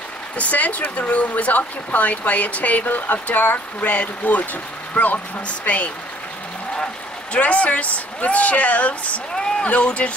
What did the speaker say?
The centre of the room was occupied by a table of dark red wood brought from Spain. Dressers with shelves loaded